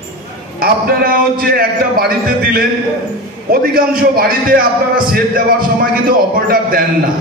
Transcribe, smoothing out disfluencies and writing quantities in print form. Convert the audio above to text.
আপনারা হচ্ছে একটা বাড়িতে দিলেন, অধিকাংশ বাড়িতে আপনারা সেট দেওয়ার সময় কিন্তু অপারেটর দেন না।